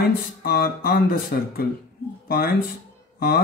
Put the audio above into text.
Points are on the circle. Points are.